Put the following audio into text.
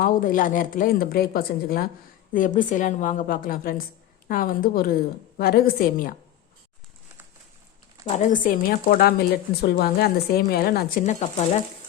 மாவு இல்லாத நேரத்தில் இந்த பிரேக்ஃபாஸ்ட் செஞ்சுக்கலாம். இது எப்படி செய்யலான்னு வாங்க பார்க்கலாம் ஃப்ரெண்ட்ஸ். நான் வந்து ஒரு வரகு சேமியா கோடா மில்லட்னு சொல்லுவாங்க. அந்த சேமியாவில் நான் சின்ன கப்பால்